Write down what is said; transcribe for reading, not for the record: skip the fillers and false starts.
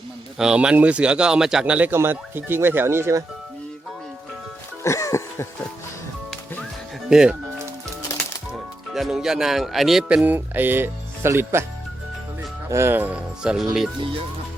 เออมันมือเสือก็เอามาจากนาเล็กก็มาทิ้งๆไว้แถวนี้ใช่ไหม มีครับมีครับ นี่ ยานงยานาง อันนี้เป็นไอ้สลิดป่ะ สลิดครับ เออสลิด มีเยอะครับ